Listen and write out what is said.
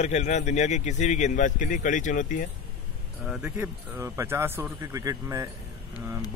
खेल रहे हैं, दुनिया के किसी भी गेंदबाज के लिए कड़ी चुनौती है। देखिए, 50 ओवर के क्रिकेट में।